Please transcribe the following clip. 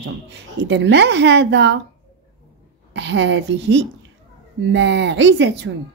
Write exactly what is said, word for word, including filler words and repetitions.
إذا ما هذا؟ هذه ماعزة.